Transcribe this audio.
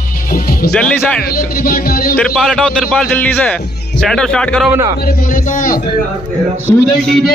जल्दी से तिरपाल हटाओ, तिरपाल जल्दी से सेटअप स्टार्ट करो अपना। सूदल डीजे।